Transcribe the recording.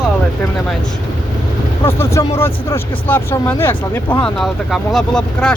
Але тим не менше. Просто в цьому році трошки слабша в мене, як слаб, непогана, але така, могла була б краще.